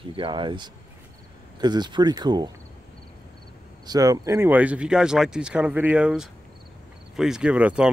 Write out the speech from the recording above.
You guys, because it's pretty cool. So anyways, if you guys like these kind of videos, please give it a thumbs